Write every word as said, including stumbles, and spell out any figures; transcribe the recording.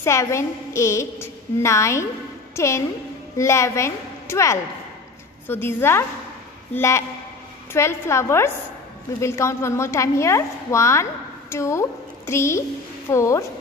seven, eight, nine, ten, eleven, twelve. So these are twelve flowers. We will count one more time here. one, two, three, four,